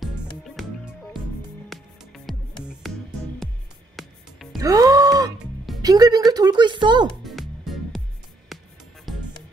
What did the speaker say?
빙글빙글 돌고 있어.